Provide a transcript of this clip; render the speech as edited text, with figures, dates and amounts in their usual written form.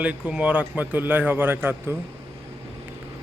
আলাইকুম ওয়া রাহমাতুল্লাহি ওয়া বারাকাতুহু।